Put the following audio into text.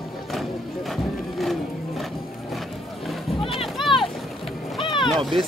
Non,